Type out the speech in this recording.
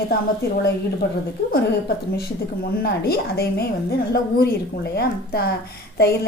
தாம்பத்திய உறவுல ஈடுபடுறதுக்கு ஒரு 10 நிமிஷத்துக்கு முன்னாடி அதையுமே வந்து நல்லா ஊறி இருக்கும் இல்லையா, தயிரில்.